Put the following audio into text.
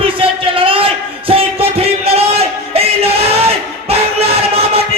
যে লড়াই, সেই কঠিন লড়াই, এই লড়াই বাংলার মামাটি।